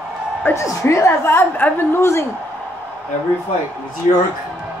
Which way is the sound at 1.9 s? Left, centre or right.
Left.